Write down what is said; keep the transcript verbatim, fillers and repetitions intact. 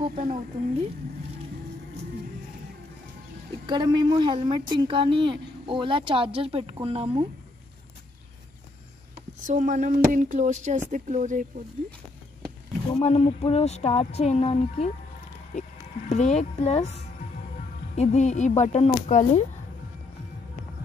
Open అవుతుంది. ఇక్కడ మేము హెల్మెట్ ఇంకాని ఓలా చార్జర్ పెట్టుకున్నాము. సో మనం దీన్ని క్లోజ్ చేస్తే క్లోజ్ అయిపోద్ది. సో మనం ఇప్పుడు స్టార్ట్ చేయడానికి బ్రేక్ ప్లస్ ఇది ఈ బటన్ నొక్కాలి.